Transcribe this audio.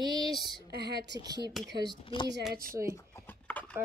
These I had to keep because these actually are.